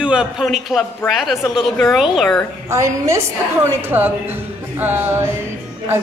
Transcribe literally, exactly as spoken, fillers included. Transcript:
A Pony Club brat as a little girl, or? I missed the Pony Club. Uh, I